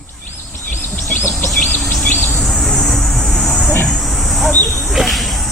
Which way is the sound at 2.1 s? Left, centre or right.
Left.